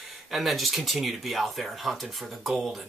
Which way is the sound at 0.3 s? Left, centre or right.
Centre.